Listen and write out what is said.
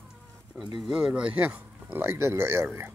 Gonna do good right here. I like that little area.